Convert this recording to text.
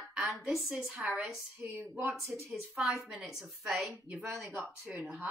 And this is Harris, who wanted his 5 minutes of fame. You've only got 2.5.